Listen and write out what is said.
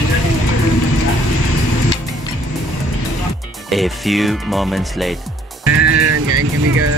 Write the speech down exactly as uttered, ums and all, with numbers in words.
A few moments later. Ayan, kain kami guys.